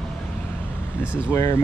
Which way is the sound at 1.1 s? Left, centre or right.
Left.